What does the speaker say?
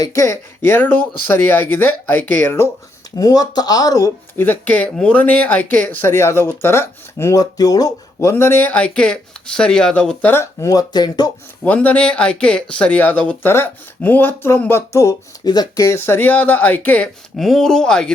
ಆಯ್ಕೆ 2 ಸರಿಯಾಗಿದೆ. ಆಯ್ಕೆ 2. 36 ಇದಕ್ಕೆ ಮೂರನೇ ಆಯ್ಕೆ ಸರಿಯಾದ ಉತ್ತರ. 37 ಒಂದನೇ ಆಯ್ಕೆ ಸರಿಯಾದ ಉತ್ತರ. 38 ಒಂದನೇ ಆಯ್ಕೆ ಸರಿಯಾದ ಉತ್ತರ. 39 ಇದಕ್ಕೆ ಸರಿಯಾದ ಆಯ್ಕೆ 3 ಆಗಿದೆ.